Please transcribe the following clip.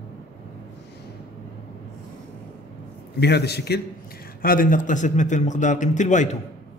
بهذا الشكل. هذه النقطة ستمثل مقدار قيمة ال Y 2.